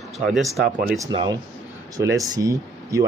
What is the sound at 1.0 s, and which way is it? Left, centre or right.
Speech, centre.